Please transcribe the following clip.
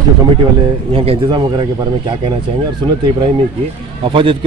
जो कमेटी वाले यहाँ के इंतज़ाम वगैरह के बारे में क्या कहना चाहेंगे और सुन्नत इब्राहिमी की अफादियत के।